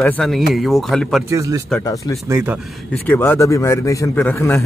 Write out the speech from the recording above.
ऐसा नहीं है, ये वो खाली परचेज लिस्ट था, टास्क लिस्ट नहीं था। इसके बाद अभी मैरिनेशन पे रखना है।